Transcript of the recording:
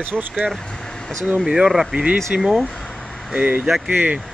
Es Oscar haciendo un video rapidísimo, ya que